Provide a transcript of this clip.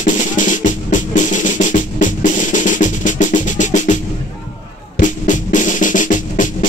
(no speech)